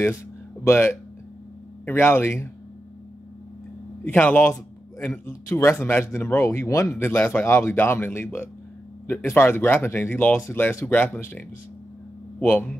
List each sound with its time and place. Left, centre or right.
0.7 s speech: left
4.0 s speech: left
5.2 s speech: left; by 12.7 s centre